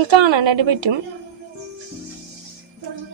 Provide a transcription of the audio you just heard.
കാണാനായിട്ട് പറ്റും.